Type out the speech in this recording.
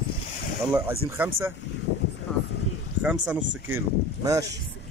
يلا عايزين خمسة، خمسة نص كيلو، ماشي.